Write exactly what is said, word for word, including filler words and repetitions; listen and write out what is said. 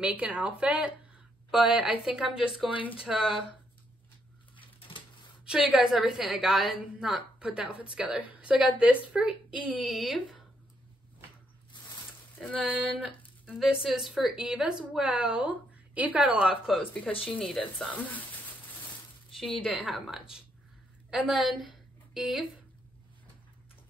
Make an outfit, but I think I'm just going to show you guys everything I got and not put the outfits together. So I got this for Eve, and then this is for Eve as well. Eve got a lot of clothes because she needed some. She didn't have much. And then Eve.